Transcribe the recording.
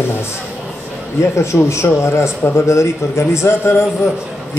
Нас. Я хочу еще раз поблагодарить организаторов.